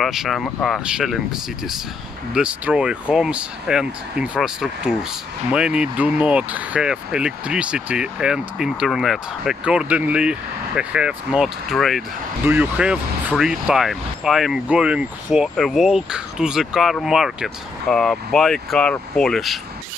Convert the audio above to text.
Russian are shelling cities, destroy homes and infrastructures. Many do not have electricity and internet. Accordingly, I have not trade. Do you have free time? I am going for a walk to the car market, buy car polish.